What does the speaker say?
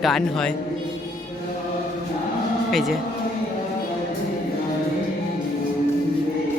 গান হয়। এই যে।